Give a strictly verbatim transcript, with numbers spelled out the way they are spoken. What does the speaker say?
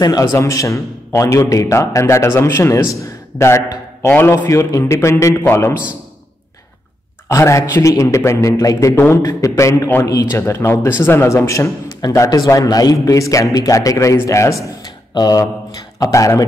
An assumption on your data, and that assumption is that all of your independent columns are actually independent, like they don't depend on each other. Now this is an assumption, and that is why naive Bayes can be categorized as uh, a parametric.